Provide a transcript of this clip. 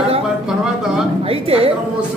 తర్వాత అయితే.